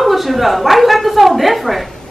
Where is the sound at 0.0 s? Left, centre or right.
Centre.